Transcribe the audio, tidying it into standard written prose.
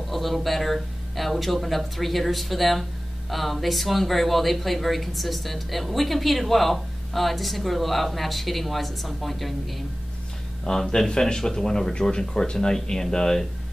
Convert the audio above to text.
A little better, which opened up three hitters for them. They swung very well. They played very consistent, and we competed well. I just think we were a little outmatched hitting-wise at some point during the game. Then finished with the win over Georgian Court tonight, and